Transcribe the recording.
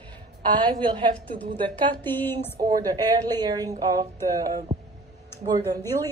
I will have to do the cuttings or the air layering of the bougainvillea.